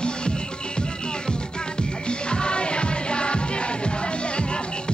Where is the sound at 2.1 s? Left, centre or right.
Left.